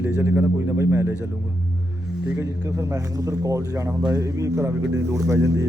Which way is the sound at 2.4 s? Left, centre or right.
Centre.